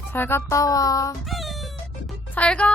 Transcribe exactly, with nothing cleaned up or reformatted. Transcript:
잘 갔다 와. 잘 가.